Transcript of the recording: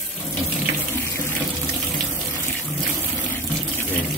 네.